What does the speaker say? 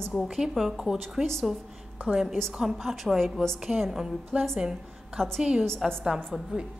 Goalkeeper coach Christophe claimed his compatriot was keen on replacing Kourteous at Stamford Bridge.